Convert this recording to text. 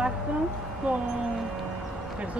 Con